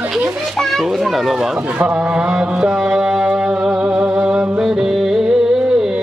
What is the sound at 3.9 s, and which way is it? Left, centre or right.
Music, centre.